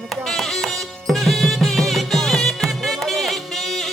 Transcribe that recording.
மச்சான்.